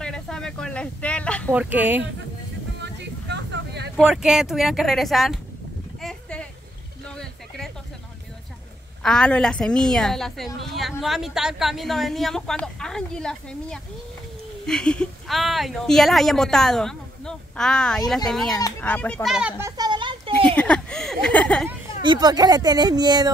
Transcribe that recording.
Regresame con la Estela. ¿Por qué? ¿Por qué tuvieron que regresar? Lo del secreto se nos olvidó echarlo. Ah, lo de la semilla. Lo de las semillas. No, a mitad del camino veníamos cuando Angie la semilla. Ay, no. ¿Y ya las habían botado? No. Ah, ahí las tenían. Ah, pues con razón. Pasa adelante. ¿Y por qué le tenés miedo?